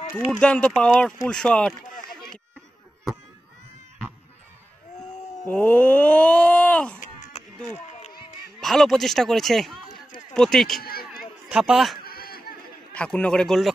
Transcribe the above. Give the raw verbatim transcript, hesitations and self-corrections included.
দুর্দান্ত powerful shot. ও কিন্তু ভালো প্রচেষ্টা করেছে প্রতীক থাপা, ঠাকুরনগরের গোলরক্ষক।